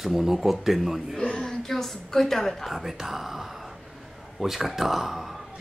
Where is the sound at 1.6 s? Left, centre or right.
Centre.